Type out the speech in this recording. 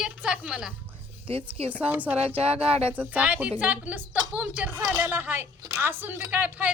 एक चाक म्हणा. तेच की, संसाराच्या गाड्याचं चाक कुठे गेलं? काय ती चाक नुसतं पंक्चर झालेला हाय, असून बी काय फायदा.